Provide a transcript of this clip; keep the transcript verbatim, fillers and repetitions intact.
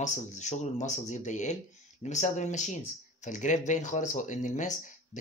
Muscles، شغل ال muscles يبدا يقل لأن بستخدم ال machines. فال graph باين خالص هو ان ال mass.